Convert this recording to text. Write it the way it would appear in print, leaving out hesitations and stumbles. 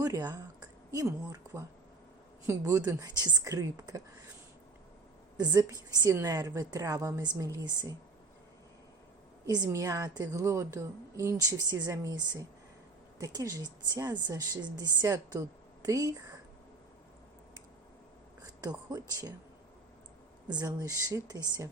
Буряк і морква. Буду, наче скрипка. Зап'ю всі нерви травами з меліси. Із м'яти, глоду, інші всі заміси. Таке життя за 60 у тих, хто хоче залишитися.